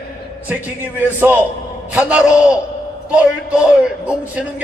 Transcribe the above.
지키기 위해서 하나로 똘똘 뭉치는 게.